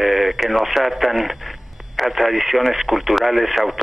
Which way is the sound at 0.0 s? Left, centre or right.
Centre.